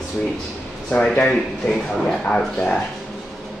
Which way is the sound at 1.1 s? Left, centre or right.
Centre.